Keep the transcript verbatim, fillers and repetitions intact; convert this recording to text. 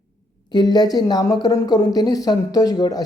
किल्ल्याचे नामकरण करून त्यांनी संतोषगड.